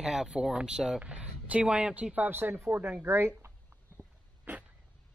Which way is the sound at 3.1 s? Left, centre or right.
Right.